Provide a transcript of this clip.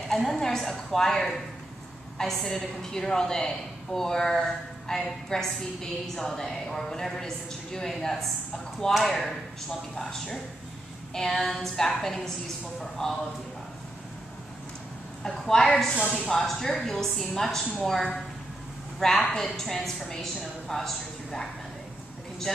And then there's acquired. I sit at a computer all day, or I breastfeed babies all day, or whatever it is that you're doing, that's acquired schlumpy posture. And backbending is useful for all of the above. Acquired schlumpy posture, you will see much more rapid transformation of the posture through backbending. The